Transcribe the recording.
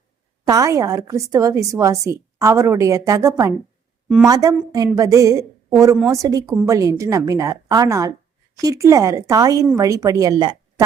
தாயார் கிறிஸ்தவ விசுவாசி. அவருடைய தகப்பன் மதம் என்பது ஒரு மோசடி கும்பல் என்று நம்பினார். ஆனால் ஹிட்லர் தாயின் வழிப்படி அல்ல.